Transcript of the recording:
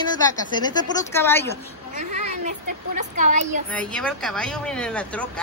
Tienes vacas, en este puros caballos. Ajá, en este puros caballos. Ahí lleva el caballo, miren, en la troca.